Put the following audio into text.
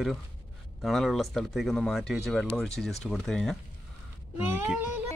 ഒരു തണലുള്ള സ്ഥലത്തേക്കൊന്ന് മാറ്റി വെച്ച് വെള്ളം ഒഴിച്ച് ജസ്റ്റ് കൊടുത്തു കഴിഞ്ഞാൽ നിൽക്കും.